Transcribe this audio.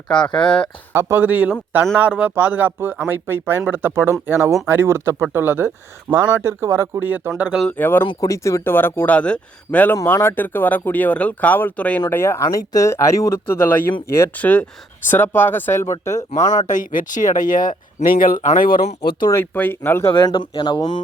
அப்பகுதியிலும் தன்னார்வ பாதுகாப்பு அமைப்பை பயன்படுத்தப்படும் எனவும் அறிவுறுத்தப்பட்டுள்ளது. மாநாட்டிற்கு வரக்கூடிய தொண்டர்கள் எவரும் குடித்துவிட்டு வரக்கூடாது. மேலும் மாநாட்டிற்கு வரக்கூடியவர்கள் காவல்துறையினுடைய அனைத்து அறிவுறுத்துதலையும் ஏற்று சிறப்பாக செயல்பட்டு மாநாட்டை வெற்றியடைய நீங்கள் அனைவரும் ஒத்துழைப்பை நல்க வேண்டும் எனவும்.